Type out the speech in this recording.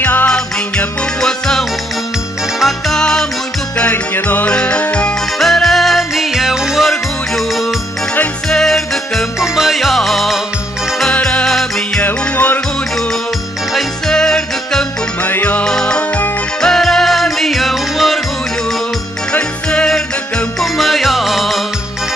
À minha povoação, há cá muito quem me adora. Para mim é um orgulho em ser de Campo Maior. Para mim é um orgulho em ser de Campo Maior. Para mim é um orgulho em ser de Campo Maior.